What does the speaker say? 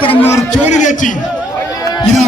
ചോലിലേറ്റി ഇതാ.